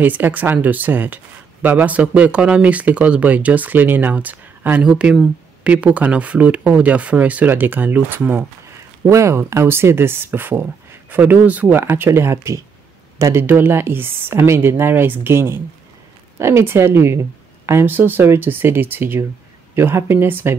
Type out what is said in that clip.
His ex-handle said, Baba Sope economics Lagos boy just cleaning out and hoping people can offload all their forex so that they can loot more. Well, I will say this before. For those who are actually happy that the dollar is, I mean the naira is gaining, let me tell you, I am so sorry to say this to you. Your happiness might